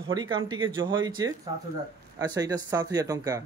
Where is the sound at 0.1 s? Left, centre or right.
Centre.